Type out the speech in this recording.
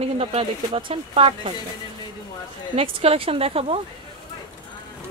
কিন্তু আপনারা দেখতে পাচ্ছেন পাট থাকবে। নেক্সট কালেকশন দেখাবো।